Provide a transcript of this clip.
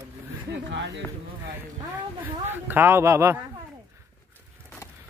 खाओ बाबा।